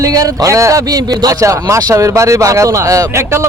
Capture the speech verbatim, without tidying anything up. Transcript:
লীগের একটা, বিএনপির আচ্ছা, মাসাবের বাড়ি ভাঙা। একটা।